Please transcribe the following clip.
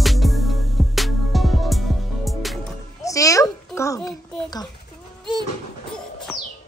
Xíu. Con.